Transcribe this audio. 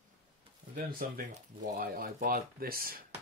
And then something why I bought this.